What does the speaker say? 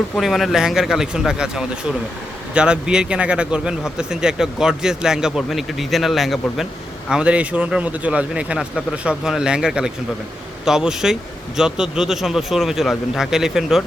পরিমাণের লেহেঙ্গার কালেকশন রাখা আছে আমাদের শোরুমে। যারা বিয়ের কেনাকাটা করবেন, ভাবতেছেন যে একটা গর্জিয়াস লেহেঙ্গা পরবেন, একটু ডিজাইনার লেহেঙ্গা পরবেন, আমাদের এই শোরুমটার মধ্যে চলে আসবেন। এখানে আসলে আপনারা সব ধরনের লেহেঙ্গার কালেকশন পাবেন। তো অবশ্যই যত দ্রুত সম্ভব শোরুমে চলে আসবেন, ঢাকা এলিফেন্ট রোড।